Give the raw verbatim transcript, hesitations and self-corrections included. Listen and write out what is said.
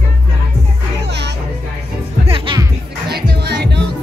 Exactly why I don't.